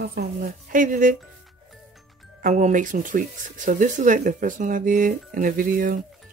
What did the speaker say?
Formula, hated it. I'm gonna make some tweaks. So this is like the first one I did in the video.